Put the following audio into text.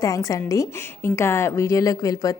Thanks అండి. ఇంకా వీడియోలోకి వెళ్ళిపోతే.